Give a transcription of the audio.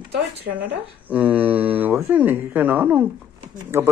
Deutschland, oder? Hm, weiß ich nicht, keine Ahnung. Aber